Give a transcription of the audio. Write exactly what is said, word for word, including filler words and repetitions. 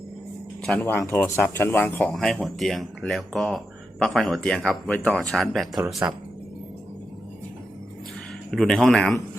ชั้นวางโทรศัพท์ ชั้นวางของให้หัวเตียง แล้วก็ปลั๊กไฟหัวเตียงครับ ไว้ต่อชาร์จแบตโทรศัพท์ ดูในห้องน้ำ